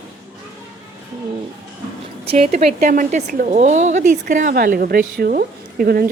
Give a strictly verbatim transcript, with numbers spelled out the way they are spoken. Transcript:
చేతి పెట్టామంటే స్లోగా తీసుకురావాలి బ్రష్. ఇగో.